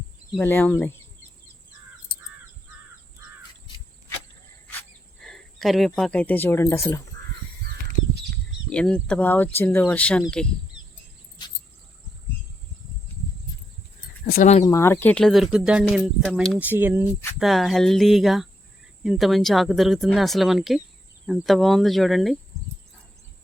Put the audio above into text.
భలే ఉంది. కరివేపాకు అయితే చూడండి అసలు ఎంత బాగా వచ్చిందో వర్షానికి. అసలు మనకి మార్కెట్లో దొరుకుద్దండి ఎంత మంచి, ఎంత హెల్దీగా ఎంత మంచి ఆకు దొరుకుతుందో అసలు మనకి. ఎంత బాగుందో చూడండి.